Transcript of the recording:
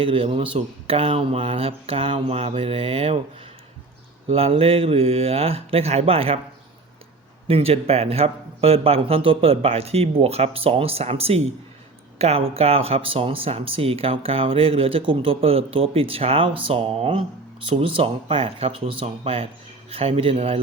ขเหลือเมื่อวันศุกร์9มานะครับ9มาไปแล้ว รันเลขเหลือเลขหายบ่ายครับ 178 นะครับ เปิดบ่ายผมทำตัวเปิดบ่ายที่บวกครับ 2 3 4 9 9 ครับ 2 3 4 9 9 เลขเหลือจะกลุ่มตัวเปิดตัวปิดเช้า 2 0 2 8 ครับ 028 ใครมีเด่นอะไร